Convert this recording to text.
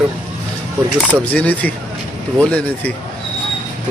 और कुछ सब्ज़ी नहीं थी तो वो लेनी थी। तो।